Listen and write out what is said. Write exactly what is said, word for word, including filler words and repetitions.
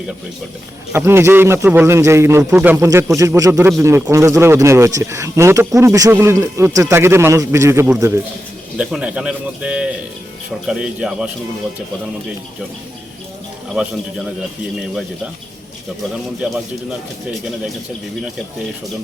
প্রয়োগ করবেন। আপনি নিজে এইমাত্র বললেন যে এই নূরপুর গ্রাম পঞ্চায়েত পঁচিশ বছর ধরে কংগ্রেস দলের অধীনে রয়েছে। মূলত কোন বিষয়গুলি তাগিদে মানুষ বিজেপিকে ভোট দেবে? দেখুন, এখানের মধ্যে সরকারি যে আবাসনগুলো হচ্ছে, প্রধানমন্ত্রী জ- আবাসন যোজনা যেটা, পিএমএওয়াই যেটা, তো প্রধানমন্ত্রী আবাস যোজনার ক্ষেত্রে এখানে দেখেছেন বিভিন্ন ক্ষেত্রে স্বজন।